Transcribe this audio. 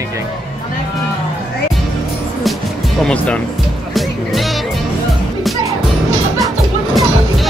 Almost done.